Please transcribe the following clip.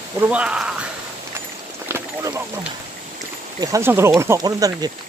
오르막 오르막 오르막. 한 손으로 오르막 오른다는 게.